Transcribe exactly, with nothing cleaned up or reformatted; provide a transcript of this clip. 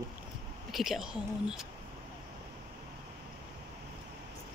We could get a horn.